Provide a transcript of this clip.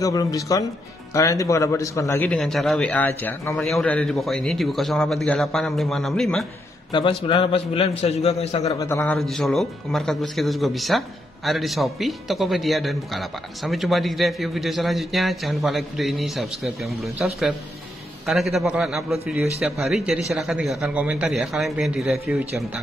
Belum diskon, kalian nanti bakal dapat diskon lagi dengan cara WA aja. Nomornya udah ada di bawah ini di 083865658989. Bisa juga ke Instagram @elangaarjisolo, ke marketplace kita juga bisa, ada di Shopee, Tokopedia, dan Bukalapak. Sampai jumpa di review video selanjutnya. Jangan lupa like video ini, subscribe yang belum subscribe, karena kita bakalan upload video setiap hari. Jadi silahkan tinggalkan komentar ya kalian pengen di review jam tangan.